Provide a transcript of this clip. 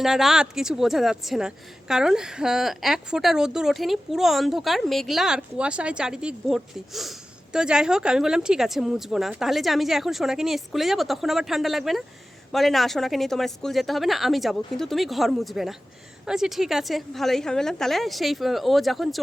না রাত কিছু বোঝা যাচ্ছে না, কারণ এক ফোঁটা রোদ্দুর ওঠেনি, পুরো অন্ধকার, মেঘলা আর কুয়াশায় চারিদিক ভর্তি। তো যাই হোক, আমি বললাম ঠিক আছে মুছবো না, তাহলে যে আমি যে এখন সোনাকে নিয়ে স্কুলে যাব তখন আবার ঠান্ডা লাগবে না? বলে না, সোনাকে নিয়ে তোমার স্কুল যেতে হবে না, আমি যাব, কিন্তু তুমি ঘর মুছবে না। আমি বলছি ঠিক আছে, ভালোই। আমি বললাম তাহলে সেই ও যখন